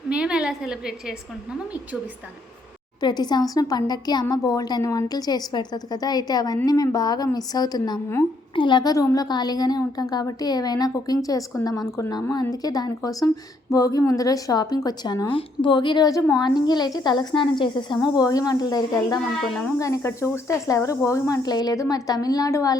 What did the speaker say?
మేము ఎలా సెలబ్రేట్ చేసుకుంటున్నామో మీకు చూపిస్తాను. ప్రతి సంవత్సరం పండక్కి అమ్మ బోల్డన్ని వంటలు చేసి పెడుతుంది కదా, అయితే అవన్నీ మేము బాగా మిస్ అవుతున్నాము. ఎలాగో రూమ్లో ఖాళీగానే ఉంటాం కాబట్టి ఏవైనా కుకింగ్ చేసుకుందాం అనుకున్నాము. అందుకే దానికోసం భోగి ముందు రోజు షాపింగ్కి వచ్చాను. భోగి రోజు మార్నింగే లేచి తలకు స్నానం చేసేసాము. భోగి మంటల దగ్గరికి వెళ్దాం అనుకున్నాము, కానీ ఇక్కడ చూస్తే అసలు ఎవరు భోగి మంటలు వేయలేదు. మరి తమిళనాడు వాళ్ళు.